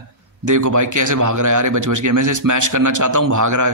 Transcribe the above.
देखो भाई कैसे भाग रहा है यार ये बच बच के। मैं इसे स्मैश करना चाहता हूँ, भाग रहा है।